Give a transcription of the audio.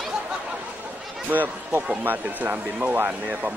เมื่อพวกผมมาถึงสนามบินเมื่อวานเนี่ยประ